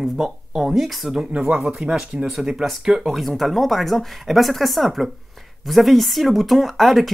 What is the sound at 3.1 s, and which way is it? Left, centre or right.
Speech, centre.